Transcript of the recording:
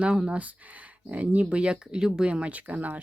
Вона у нас ніби як любимочка наша.